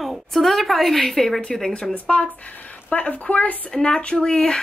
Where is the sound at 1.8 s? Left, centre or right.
Left.